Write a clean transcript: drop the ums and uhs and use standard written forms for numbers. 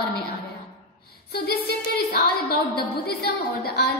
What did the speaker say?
में आ गया। So this chapter is all about the Buddhism और the